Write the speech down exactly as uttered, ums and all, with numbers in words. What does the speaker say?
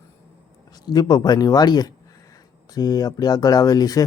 દીપકભાઈની વાડીએ, જે આપણી આગળ આવેલી છે.